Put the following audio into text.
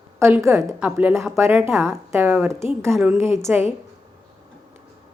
अलगद आपल्याला हा पराठा तव्यावरती घालून घ्यायचा आहे.